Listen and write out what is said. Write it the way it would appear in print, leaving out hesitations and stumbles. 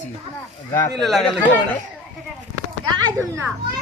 দিলে লাগালে। না।